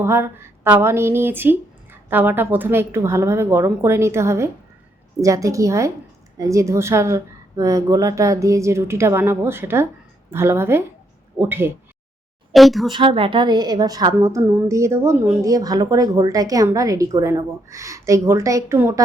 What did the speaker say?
লোহার তাওয়া নিয়ে নিয়েছি। তাওয়াটা প্রথমে একটু ভালোভাবে গরম করে নিতে হবে, যাতে কি হয় যে ধোসার গোলাটা দিয়ে যে রুটিটা বানাবো সেটা ভালোভাবে ওঠে। এই ধোসার ব্যাটারে এবার স্বাদ মতো নুন দিয়ে দেবো। নুন দিয়ে ভালো করে ঘোলটাকে আমরা রেডি করে নেব। তো এই ঘোলটা একটু মোটা।